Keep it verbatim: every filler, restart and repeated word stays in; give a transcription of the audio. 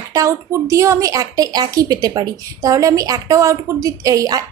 একটা আউটপুট দিয়েও আমি একটাই একই পেতে পারি। তাহলে আমি একটাও আউটপুট দিতে এই।